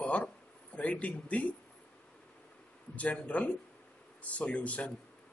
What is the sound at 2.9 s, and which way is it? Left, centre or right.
Speech, left.